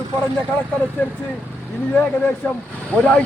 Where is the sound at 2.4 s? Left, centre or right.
Left.